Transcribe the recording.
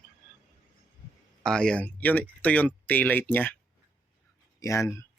Ayan. Yun, ito yung taillight niya. Yan.